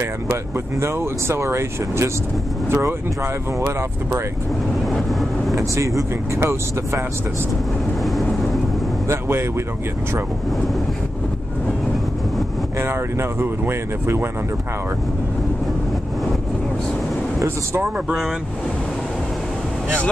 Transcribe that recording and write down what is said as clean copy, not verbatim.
But with no acceleration, just throw it and drive and let off the brake and see who can coast the fastest. That way we don't get in trouble. And I already know who would win if we went under power. Of course. There's a storm a-brewing. Yeah.